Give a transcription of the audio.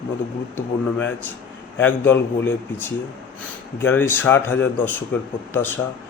মতো গুরুত্বপূর্ণ ম্যাচ, এক দল গোলে পিছিয়ে, গ্যালারি 60,000 দর্শকের প্রত্যাশা।